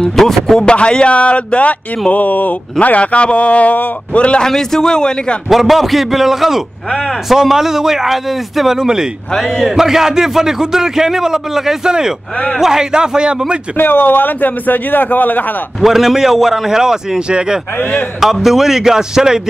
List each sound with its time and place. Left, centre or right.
0.1 s a man's voice: centre
0.6 s speech: centre
4.4 s a man's voice: centre
5.5 s a man's voice: centre
6.9 s a man's voice: centre
7.2 s a man's voice: centre
13.7 s a man's voice: left
15.8 s a man's voice: centre
18.2 s a man's voice: centre